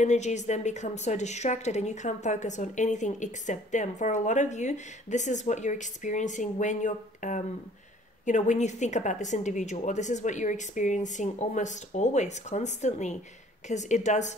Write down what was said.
Energies then become so distracted and you can't focus on anything except them. For a lot of you, this is what you're experiencing when you're, you know, when you think about this individual, or this is what you're experiencing almost always, constantly, because it does